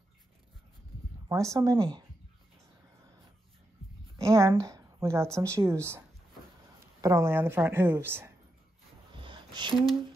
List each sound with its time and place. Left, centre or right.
1.3 s a woman's voice: centre
4.2 s a woman's voice: centre
9.1 s a sound: centre